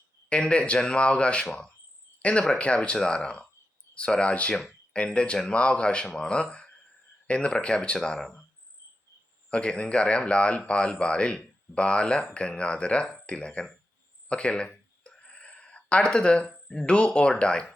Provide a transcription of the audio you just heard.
എന്റെ ജന്മാവകാശമാണ് എന്ന് പ്രഖ്യാപിച്ചത് ആരാണ്? സ്വരാജ്യം എന്റെ ജന്മാവകാശമാണ് എന്ന് പ്രഖ്യാപിച്ചത് ആരാണ്? ഓക്കെ, നിങ്ങൾക്കറിയാം, ലാൽ പാൽ ബാലിൽ ബാലഗംഗാധര തിലകൻ. ഓക്കെ അല്ലേ? അടുത്തത് do or die.